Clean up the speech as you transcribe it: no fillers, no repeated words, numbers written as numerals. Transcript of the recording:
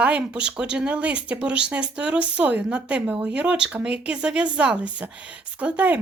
Пошкоджене листя борошнистою росою над тими огірочками, які зав'язалися. Складаємо.